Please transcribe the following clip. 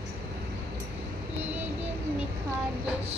Gidelim mi kardeş?